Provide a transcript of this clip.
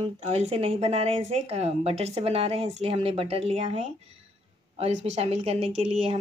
Oil से नहीं बना रहे हैं, इसे बटर से बना रहे हैं, इसलिए हमने बटर लिया है। और इसमें शामिल करने के लिए हम।